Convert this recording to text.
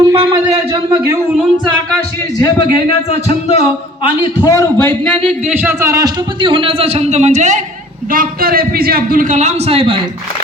कुटुंबामध्ये जन्म घेऊन उंच आकाशी झेप घेण्याचा छंद आणि थोर वैज्ञानिक, देशाचा राष्ट्रपती होण्याचा छंद म्हणजे doctor APJ Abdul Kalam साहेब आहेत.